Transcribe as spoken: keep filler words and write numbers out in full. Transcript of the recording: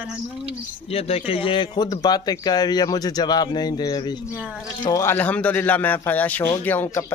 ये देखिए, ये खुद बातें कर रही है, मुझे जवाब नहीं दे अभी। तो अल्हम्दुलिल्लाह मैं फ्रेश हो गया हूँ।